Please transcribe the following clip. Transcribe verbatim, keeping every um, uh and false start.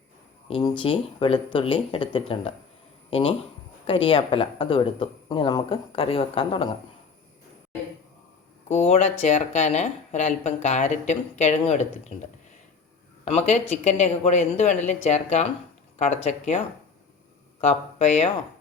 ഇഞ്ചി വെളുത്തുള്ളി എടുത്തിട്ടുണ്ട്. ഇനി കരിയാപ്പില അതും എടുത്തു. ഇനി നമുക്ക് കറി വെക്കാൻ തുടങ്ങാം. കൂടെ ചേർക്കാൻ ഒരല്പം കാരറ്റും കിഴങ്ങും എടുത്തിട്ടുണ്ട്. നമുക്ക് ചിക്കന്റെയൊക്കെ കൂടെ എന്ത് വേണമെങ്കിലും ചേർക്കാം. കടച്ചക്കയോ കപ്പയോ.